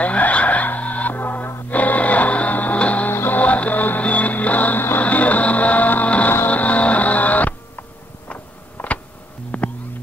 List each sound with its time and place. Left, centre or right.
0.0 s music: left
3.1 s music: left
8.3 s a sound: left
9.5 s music: left